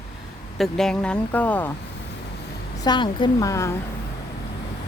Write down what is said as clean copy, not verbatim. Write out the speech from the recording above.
ตึกแดงนั้นก็ สร้างขึ้นมา